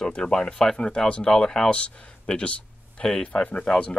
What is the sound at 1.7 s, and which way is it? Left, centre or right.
Speech, left.